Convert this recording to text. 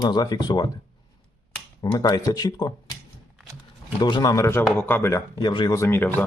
Зафіксувати. Вмикається чітко. Довжина мережевого кабеля, я вже його заміряв за